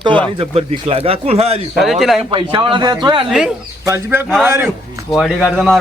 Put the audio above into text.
તો આની જબ્બર બીક લાગે. આ કોણ હાર્યું? અરે ચેલા. પૈસા વાળા થયા તોય હાલી. પાછી બે કોણ હાર્યું? બોડીગાર્ડ તમારો.